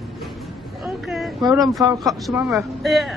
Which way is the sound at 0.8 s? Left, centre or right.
Centre.